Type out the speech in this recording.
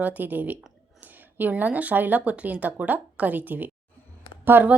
ಪಾರ್ವತಿ ದೇವಿ. ಇವಳನ್ನ ಶೈಲಪುತ್ರಿ ಅಂತ ಕೂಡ ಕರಿತೀವಿ.